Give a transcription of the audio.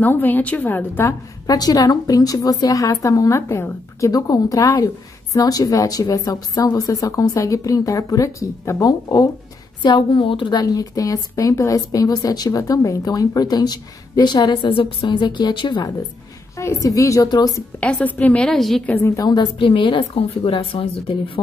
Não vem ativado, tá? Para tirar um print, você arrasta a mão na tela, porque do contrário, se não tiver ativa essa opção, você só consegue printar por aqui, tá bom? Ou se é algum outro da linha que tem S Pen, pela S Pen você ativa também. Então, é importante deixar essas opções aqui ativadas. Para esse vídeo, eu trouxe essas primeiras dicas, então, das primeiras configurações do telefone.